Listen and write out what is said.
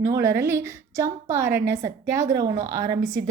17ರಲ್ಲಿ ಚಂಪಾರಣ್ಯ ಸತ್ಯಾಗ್ರಹವನ್ನು ಆರಂಭಿಸಿದರು.